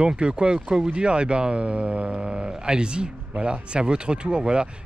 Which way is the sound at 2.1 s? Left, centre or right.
Centre.